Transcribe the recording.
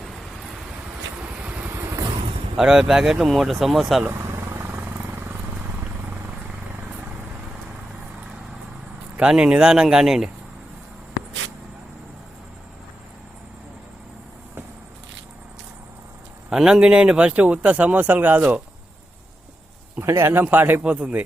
60 ప్యాకెట్లు, 3 సమోసాలు. కానీ నిదానం కానివ్వండి. అన్నం తినేయండి ఫస్ట్, ఉత్త సమోసాలు కాదు, మళ్ళీ అన్నం పాడైపోతుంది.